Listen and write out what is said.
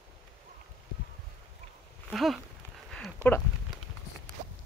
あ、こら。